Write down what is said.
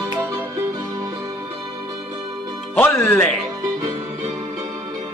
Holle!